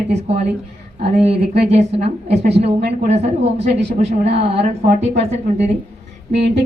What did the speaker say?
తీసుకోవాలి అని రిక్వెస్ట్ చేస్తున్నాం. ఎస్పెషల్లీ ఉమెన్ కూడా sir, home stay distribution కూడా అరౌండ్ 40% ఉంటుంది. మీ ఇంటికి.